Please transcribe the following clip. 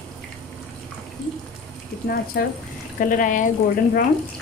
कितना अच्छा कलर आया है, गोल्डन ब्राउन।